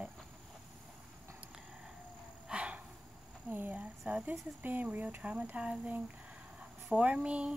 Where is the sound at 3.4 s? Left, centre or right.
Right.